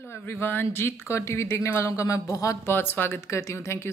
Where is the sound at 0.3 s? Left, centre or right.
Left.